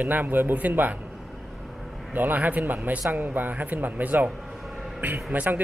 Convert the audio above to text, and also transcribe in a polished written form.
Việt Nam với 4 phiên bản, đó là hai phiên bản máy xăng và hai phiên bản máy dầu. Máy xăng.